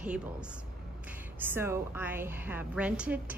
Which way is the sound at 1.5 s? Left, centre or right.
Centre.